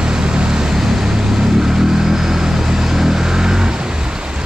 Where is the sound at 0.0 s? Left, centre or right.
Right.